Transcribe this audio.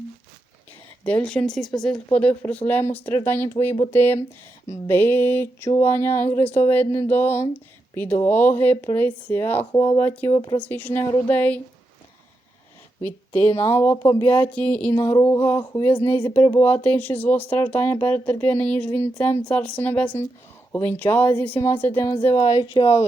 Дивлячись на свій Спаситель подвиг, прославляємо страждання Твої, бо Ти бичування Христове до підлоги присвяхувала тіло просвічення грудей. Відтинала поб'яті і на ругах у в'язниці перебувати інші зло страждання перетерпів, ніж вінцем Царства Небесного, увінчала зі всіма святими, називаючи.